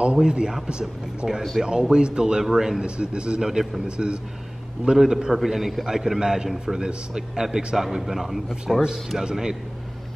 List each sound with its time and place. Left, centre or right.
0.0 s a man's voice: right; by 2.8 s centre
2.8 s speech: right
3.4 s a man's voice: centre
3.9 s speech: right
4.9 s a man's voice: centre
5.9 s a man's voice: centre
7.7 s a man's voice: centre